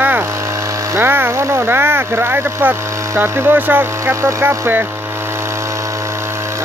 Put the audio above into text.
Nah, ngono, nah, geraknya cepet. Dadi kok iso ketut kabeh.